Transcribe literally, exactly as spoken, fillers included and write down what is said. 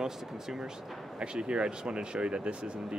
Most to consumers. Actually here, I just wanted to show you that this is indeed.